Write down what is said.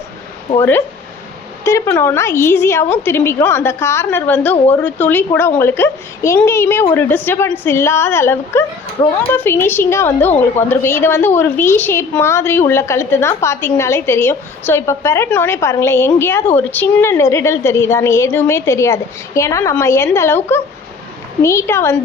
ஒரு திருப்பினோன்னா ஈஸியாகவும் திரும்பிக்கிறோம். அந்த கார்னர் வந்து ஒரு துளி கூட உங்களுக்கு எங்கேயுமே ஒரு டிஸ்டர்பன்ஸ் இல்லாத அளவுக்கு ரொம்ப ஃபினிஷிங்காக வந்து உங்களுக்கு வந்திருக்கும். இது வந்து ஒரு we shape மாதிரி உள்ள கழுத்து தான், பார்த்தீங்கனாலே தெரியும். ஸோ இப்போ பெரட்டினோடனே பாருங்களேன், எங்கேயாவது ஒரு சின்ன நெருடல் தெரியுதான்னு எதுவுமே தெரியாது. ஏன்னா நம்ம எந்த அளவுக்கு நீட்டாக வந்து.